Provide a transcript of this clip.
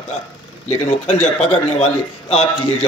लेकिन वो खंजर पकड़ने वाली आपकी ये।